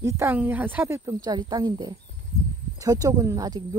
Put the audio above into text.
이 땅이 한 400평짜리 땅인데 저쪽은 아직.